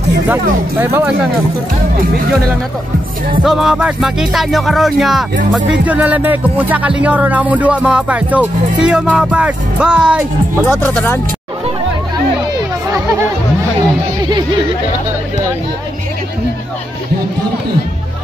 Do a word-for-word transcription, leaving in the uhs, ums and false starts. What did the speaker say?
May bawas lang video na lang nato. So mga parts, makita nyo karon nga mag-video na lang kung unsa kalingaw ron among duwa mga parts. So see you mga parts. Bye. Mag-outro tanan. Duterte.